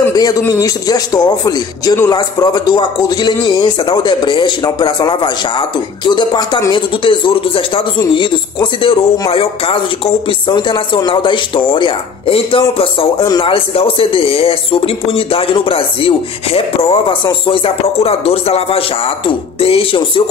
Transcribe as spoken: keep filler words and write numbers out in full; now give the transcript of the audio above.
Também é do ministro Dias Toffoli de anular as provas do acordo de leniência da Odebrecht na Operação Lava Jato, que o Departamento do Tesouro dos Estados Unidos considerou o maior caso de corrupção internacional da história. Então, pessoal, análise da O C D E sobre impunidade no Brasil reprova sanções a procuradores da Lava Jato. Deixem o seu